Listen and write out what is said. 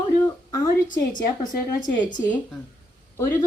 ആ ഒരു ചേച്ചി, ആ പ്രസവിക്കുന്ന ചേച്ചി ഒരു